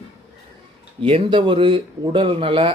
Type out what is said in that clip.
எந்த ஒரு உடல் நல